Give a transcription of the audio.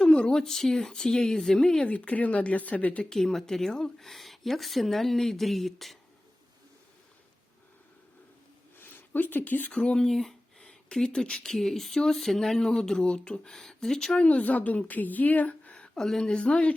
Цьому році цієї зими я відкрила для себе такий матеріал, як синельний дріт. Ось такі скромні квіточки із цього синельного дроту. Звичайно, задумки є, але не знаю,